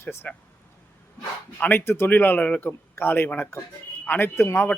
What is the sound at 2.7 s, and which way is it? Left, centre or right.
A man's voice, left.